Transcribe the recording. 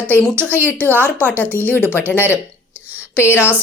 முற்றுகையிட்டு ஆர்ப்பாட்டத்தில் ஈடுபட்டனர்.